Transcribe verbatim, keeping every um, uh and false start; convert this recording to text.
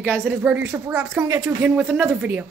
Guys, it is Brody Super Raps coming at you again with another video.